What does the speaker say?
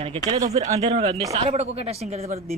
चले तो फिर अंधेरा होगा, मैं सारे पटाखों का टेस्टिंग करते पर।